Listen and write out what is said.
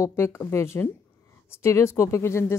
Stereoscopic vision. Stereoscopic vision.